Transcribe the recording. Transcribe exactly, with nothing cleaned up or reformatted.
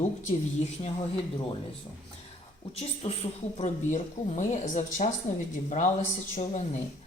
Їхнього гідролізу. У чисту суху пробірку ми завчасно відібрали сечовини.